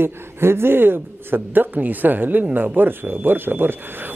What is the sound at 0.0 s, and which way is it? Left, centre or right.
A woman's voice, right.